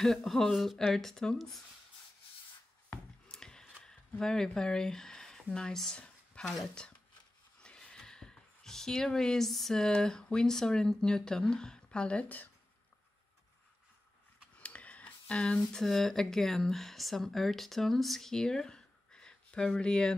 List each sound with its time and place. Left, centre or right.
0.0 s speech: centre
3.3 s a sound: centre
4.2 s speech: centre
5.9 s a sound: left
6.8 s speech: centre
14.6 s speech: left